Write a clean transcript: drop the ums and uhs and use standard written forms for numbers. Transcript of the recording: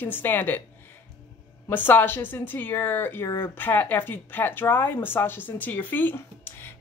Can stand it. Massage this into your pat after you pat dry, massage this into your feet.